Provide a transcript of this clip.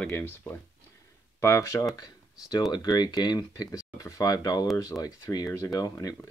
Of games to play. BioShock, still a great game. Picked this up for $5 like 3 years ago, and it